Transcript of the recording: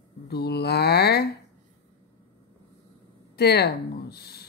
Do lar, temos.